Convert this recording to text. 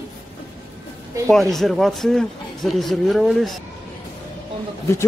По резервации зарезервировались.